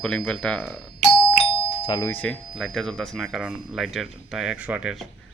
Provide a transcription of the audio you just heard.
Calling বেলটা চালু হয়েছে, লাইটটা জ্বলতেছে না, কারণ লাইটেরটা 100 ওয়াটের।